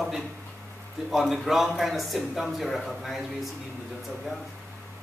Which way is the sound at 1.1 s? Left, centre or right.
Centre.